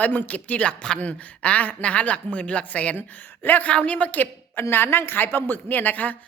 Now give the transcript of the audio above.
มึงเก็บที่หลักพันอ่ะนะคะหลักหมื่นหลักแสน แล้วคราวนี้มาเก็บนะนั่งขายปลาหมึกเนี่ยนะคะ